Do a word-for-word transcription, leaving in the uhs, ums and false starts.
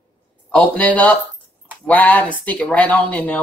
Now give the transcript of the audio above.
Open it up wide and stick it right on in there.